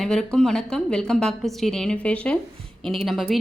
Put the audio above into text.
அனைவருக்கும் வணக்கம். Welcome back to Sri Renu Fashion. இன்றைக்கி நம்ம